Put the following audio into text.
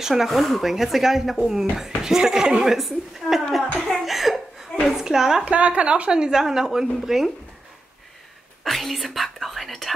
Schon nach unten bringen. Hättest du gar nicht nach oben rennen müssen. Und ist Clara? Clara kann auch schon die Sachen nach unten bringen. Ach, Elise packt auch eine Tasche.